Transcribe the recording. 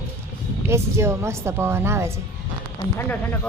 એસી જેવો મસ્ત પવન આવે છે અને ઠંડો ઠંડો.